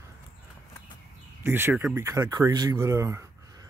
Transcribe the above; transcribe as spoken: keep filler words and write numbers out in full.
These here can be kind of crazy, but uh,